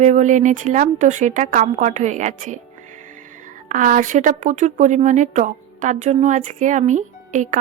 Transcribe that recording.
বলে এনেছিলাম, তো সেটা কামকট হয়ে গেছে আর সেটা প্রচুর পরিমাণে টক। তার জন্য আজকে আমি এই